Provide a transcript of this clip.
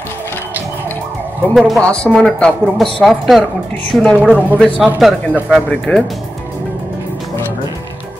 ரொம்ப ரொம்ப ஆசமான டாப், ரொம்ப சாஃப்டாக இருக்கும். டிஷ்யூனாலும் கூட ரொம்பவே சாஃப்டாக இருக்கும் இந்த ஃபேப்ரிக்கு.